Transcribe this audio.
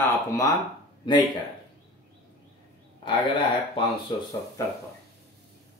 अपमान नहीं करा। अगला है 570 पर।